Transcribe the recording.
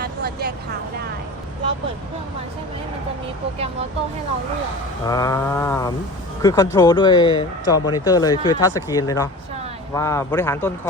นวดแยกเท้าได้ เราเปิดเครื่องมาใช่ไหมมันจะมีโปรแกรม auto ให้เราเลือก คือ control ด้วยจอมอนิเตอร์เลยคือ touch screen เลยเนาะ ใช่ ว่าบริหารต้นคอ